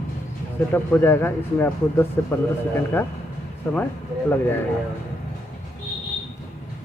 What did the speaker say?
Setup हो जाएगा। इसमें आपको 10 से 15 सेकंड का समय लग जाएगा।